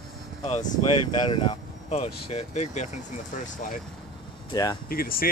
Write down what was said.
Oh, it's way better now. Oh shit, big difference in the first flight. Yeah. You can see.